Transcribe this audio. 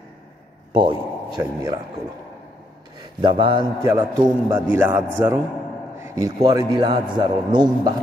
Poi c'è il miracolo. Davanti alla tomba di Lazzaro, il cuore di Lazzaro non batte.